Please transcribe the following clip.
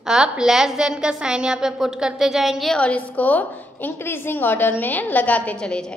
आप less than का sign यहाँ पे पुट करते जाएंगे और इसको इंक्रीजिंग ऑर्डर में लगाते चले जाएंगे।